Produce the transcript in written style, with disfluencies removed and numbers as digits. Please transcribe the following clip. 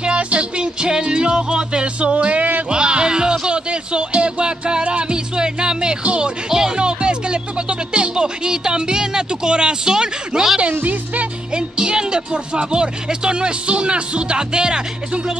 A ese pinche logo del Zoegua. El logo del Zoegua, cara, a mí suena mejor. Que no ves que le pego el doble tempo y también a tu corazón. ¿No entendiste? Entiende, por favor. Esto no es una sudadera, es un globo.